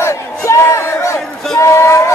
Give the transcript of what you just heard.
Sheriff!